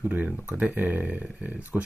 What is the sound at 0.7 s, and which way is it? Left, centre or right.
Speech, right.